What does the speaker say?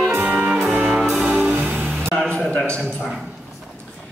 Nationalfeiertagsempfang.